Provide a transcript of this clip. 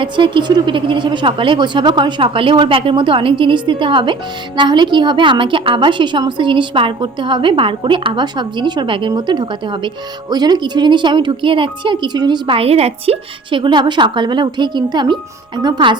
রাখছি। আর কিছু টুকিটাকি জিনিস আমি সকালে গোছাবো, কারণ সকালে ওর ব্যাগের মধ্যে অনেক জিনিস দিতে হবে, না হলে কি হবে আমাকে আবার সেই সমস্ত জিনিস বার করতে হবে, বার করে আবার সব জিনিস ওর ব্যাগের মধ্যে ঢোকাতে হবে। ওই জন্য কিছু জিনিস আমি ঢুকিয়ে রাখছি আর কিছু জিনিস বাইরে রাখছি, সেগুলো আবার সকালবেলা উঠেই কিন্তু আমি একদম ফার্স্ট।